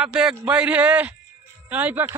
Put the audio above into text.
पे एक बैर है, यहीं पर।